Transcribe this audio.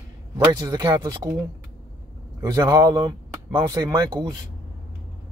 Rice is the Catholic school. It was in Harlem, Mount St. Michael's.